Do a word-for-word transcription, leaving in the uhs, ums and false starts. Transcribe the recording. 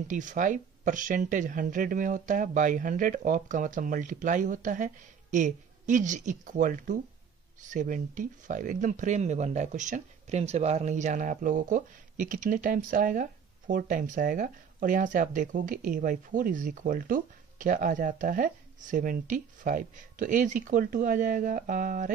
Five percentage hundred में होता है, by hundred of का मतलब मल्टीप्लाई होता है, A is equal to seventy five. एकदम फ्रेम में बन रहा है क्वेश्चन, फ्रेम से बाहर नहीं जाना है आप लोगों को। ये कितने टाइम्स आएगा, फोर टाइम्स आएगा। और यहाँ से आप देखोगे A by four is equal to क्या आ जाता है, सेवेंटी फाइव। तो ए is equal to आ जाएगा आर।